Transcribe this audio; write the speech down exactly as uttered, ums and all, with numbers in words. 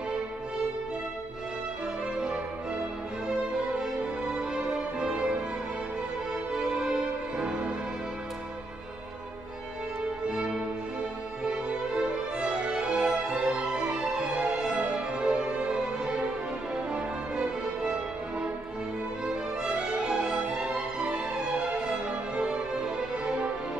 (no speech)